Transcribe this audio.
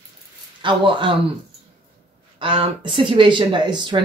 Our situation that is